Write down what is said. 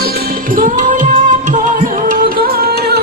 গোলাপ।